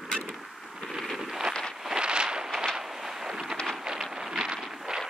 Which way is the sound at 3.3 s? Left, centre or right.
Right.